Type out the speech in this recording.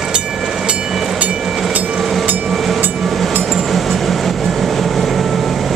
(no speech)